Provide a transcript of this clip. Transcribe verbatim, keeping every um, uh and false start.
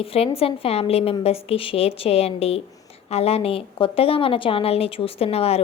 Friends and family మెంబర్స్కి share చేయండి. అలానే కొత్తగా మన ఛానల్ని చూస్తున్న వారు.